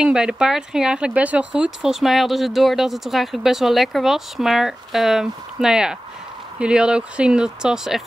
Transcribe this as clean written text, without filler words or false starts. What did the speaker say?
Bij de paard ging eigenlijk best wel goed. Volgens mij hadden ze door dat het toch eigenlijk best wel lekker was. Maar nou ja, jullie hadden ook gezien dat de tas echt